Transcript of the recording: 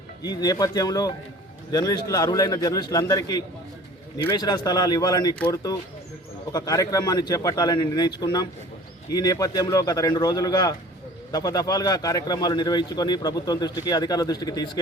ఈ నేపథ్యంలో అర్హులైన జర్నలిస్టులందరికీ నివేశన స్థలాలు ఇవ్వాలని కోరుతూ ఒక కార్యక్రమాన్ని చేపట్టాలని నిర్ణయించుకున్నాం. ఈ నేపథ్యంలో గత 2 రోజులుగా దఫాదఫాలుగా కార్యక్రమాలు నిర్వహించుకొని ప్రభుత్వం దృష్టికి, అధికారుల దృష్టికి.